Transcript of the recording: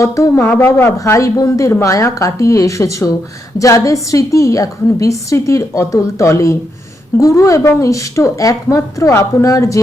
কত মা বাবা ভাই বোনদের মায়া কাটিয়ে এসেছ, যাদের স্মৃতি এখন বিস্মৃতির অতল তলে। গুরু এবং ইষ্ট একমাত্র আপনার।